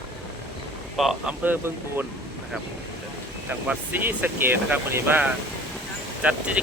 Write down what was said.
เปาะอำเภอบึงบูรนะครับ จังหวัดศรีสะเกษนะครับวันนี้มา จัดกิจ